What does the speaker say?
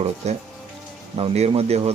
ಕೊಡುತ್ತೆ. ನಾವು ನೀರು ಮಧ್ಯೆ ಹೋದ.